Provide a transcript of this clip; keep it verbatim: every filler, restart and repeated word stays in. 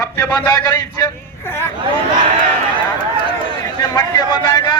हप्ते बंद आहे का रे इथे? इथे मटके बंद आहे का?